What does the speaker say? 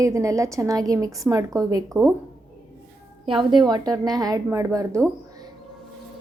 ಇದನ್ನೆಲ್ಲ ಚೆನ್ನಾಗಿ ಮಿಕ್ಸ್ ಮಾಡ್ಕೋಬೇಕು. ಯಾವುದೇ ವಾಟರ್ನ ಆ್ಯಡ್ ಮಾಡಬಾರ್ದು.